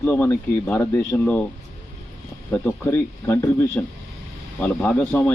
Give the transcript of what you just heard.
లో మనకి భారతదేశంలో ప్రతి ఒక్కరి కంట్రిబ్యూషన్, వాళ్ళ భాగస్వామ్యం.